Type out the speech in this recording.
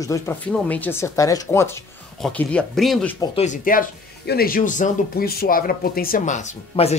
Os dois para finalmente acertarem as contas. Rock Lee abrindo os portões internos e o Neji usando o punho suave na potência máxima. Mas as